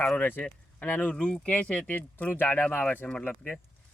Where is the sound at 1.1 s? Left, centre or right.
Centre.